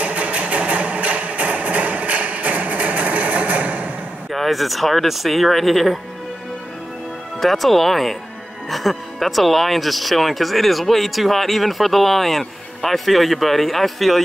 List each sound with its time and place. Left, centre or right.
0.0 s a sound: right
4.3 s speech: centre
7.3 s speech: centre